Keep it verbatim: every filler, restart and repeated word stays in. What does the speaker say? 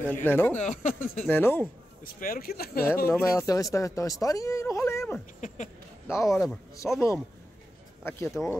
Não é não? Não. Não é não? Espero que não. É, não, mas ela tem uma, tem uma historinha aí no rolê, mano. Da hora, mano. Só vamos. Aqui, tem um.